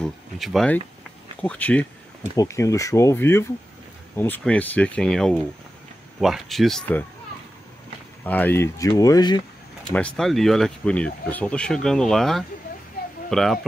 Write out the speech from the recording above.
A gente vai curtir um pouquinho do show ao vivo. Vamos conhecer quem é o artista aí de hoje. Mas tá ali, olha que bonito. O pessoal tá chegando lá pra